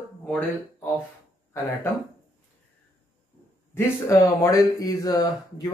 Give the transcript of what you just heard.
Model of an atom. This model is given.